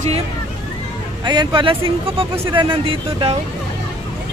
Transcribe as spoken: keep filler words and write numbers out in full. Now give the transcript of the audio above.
Jeep. Ayan po, alas singko pa po sila nandito daw.